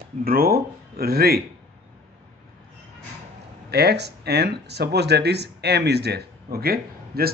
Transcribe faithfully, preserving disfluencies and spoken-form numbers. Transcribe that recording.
Draw ray X and suppose that is M is there. Okay, just.